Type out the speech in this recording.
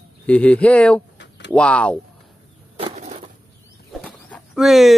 Hehehe. Wow. Wih.